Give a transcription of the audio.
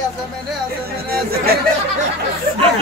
Se menea, se menea, se menea.